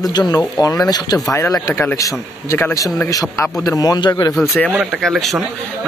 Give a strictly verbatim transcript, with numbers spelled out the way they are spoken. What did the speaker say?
জন্য অনলাইনে সবচেয়ে ভাইরাল একটা কালেকশন, যে কালেকশন নাকি সব আপুদের মন জয় করে ফেলছে, এমন একটা কালেকশন।